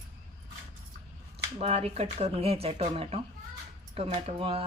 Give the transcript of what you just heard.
बारीक कट करून घ्यायचा आहे टोमॅटो. टोमॅटो.